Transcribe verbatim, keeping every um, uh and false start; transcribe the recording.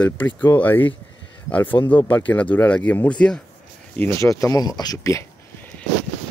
Del Prisco, ahí al fondo, parque natural aquí en Murcia, y nosotros estamos a sus pies.